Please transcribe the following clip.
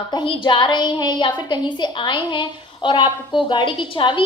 कहीं जा रहे हैं या फिर कहीं से आए हैं और आपको गाड़ी की चाबी।